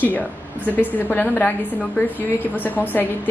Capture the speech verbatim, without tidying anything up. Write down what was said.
Aqui, ó. Você pesquisa Poliana Braga, esse é meu perfil e aqui você consegue ter